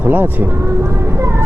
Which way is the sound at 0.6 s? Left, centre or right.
Right.